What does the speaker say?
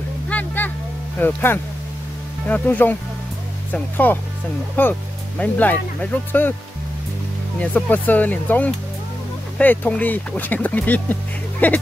Phan cơ. Phan. Nó tu rong, sừng thò, sừng hơ, máy lại, máy rút thư. Niệm sập sơ, niệm giống. Thế thông đi, ủa thông đi.